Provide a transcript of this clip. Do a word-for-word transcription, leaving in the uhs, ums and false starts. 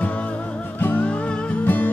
(no speech)